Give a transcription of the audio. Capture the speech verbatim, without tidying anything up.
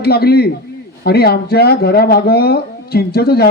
लागली आणि आमच्या घरामागं चिंचेचं झाड.